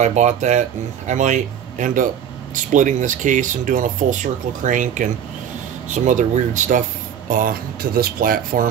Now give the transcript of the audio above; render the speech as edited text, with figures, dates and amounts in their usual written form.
I bought that, and I might end up splitting this case and doing a full circle crank and some other weird stuff to this platform.